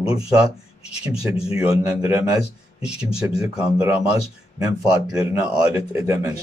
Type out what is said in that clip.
Olursa hiç kimse bizi yönlendiremez, hiç kimse bizi kandıramaz, menfaatlerine alet edemez.